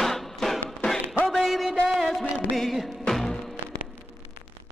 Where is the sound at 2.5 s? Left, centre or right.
Centre.